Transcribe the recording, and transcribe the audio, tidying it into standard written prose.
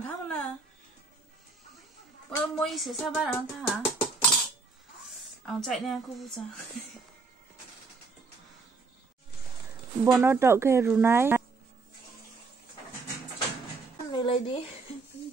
Thamla. Bo moi se sa bara tha ha. Ang chai nai kho bucha. Bono taoh khe runai. Nilai di.